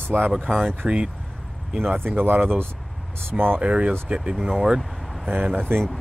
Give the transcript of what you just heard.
Slab of concrete. You know, I think a lot of those small areas get ignored, and I think